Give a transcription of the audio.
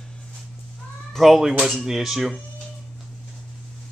Probably wasn't the issue.